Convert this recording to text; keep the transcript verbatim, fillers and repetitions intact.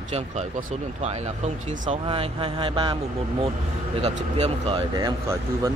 Cho em Khởi qua số điện thoại là không chín sáu hai hai hai ba một một một để gặp trực tiếp em Khởi để em Khởi tư vấn.